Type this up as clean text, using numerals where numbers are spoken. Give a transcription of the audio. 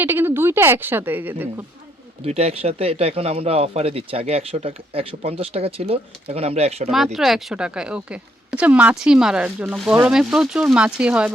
এটা কিন্তু দুইটা একসাথে, এই যে দেখুন দুইটা একসাথে। এটা এখন আমরা অফারে দিচ্ছি, আগে 100 টাকা 150 টাকা ছিল, এখন আমরা 100 টাকা দিচ্ছি। মাত্র 100 টাকায়। ওকে। আচ্ছা, মাছি মারার জন্য, গরমে প্রচুর মাছি হয়।